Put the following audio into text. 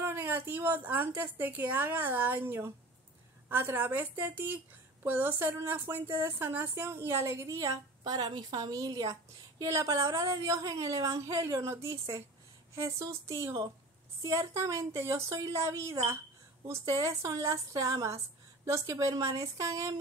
Lo negativo antes de que haga daño. A través de ti puedo ser una fuente de sanación y alegría para mi familia. Y en la palabra de Dios en el Evangelio nos dice, Jesús dijo: ciertamente yo soy la vida, ustedes son las ramas. Los que permanezcan en